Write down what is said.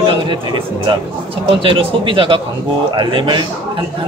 설명을 해드리겠습니다. 첫 번째로 소비자가 광고 알림을